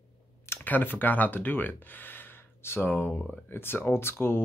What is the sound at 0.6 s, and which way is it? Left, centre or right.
Speech, left.